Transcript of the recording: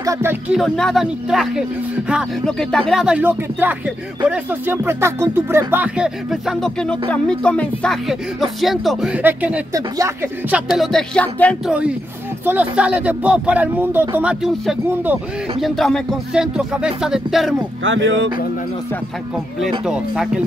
Te alquilo nada ni traje. Ah, lo que te agrada es lo que traje. Por eso siempre estás con tu brebaje, pensando que no transmito mensaje. Lo siento, es que en este viaje ya te lo dejé adentro y solo sale de vos para el mundo. Tómate un segundo mientras me concentro, cabeza de termo. Cambio. ¿Qué onda? No seas tan completo. Saque el